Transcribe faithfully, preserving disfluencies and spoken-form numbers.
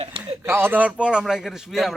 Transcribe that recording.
খাওয়া দাওয়ার পর আমরা এখানে শুয়ে আমরা।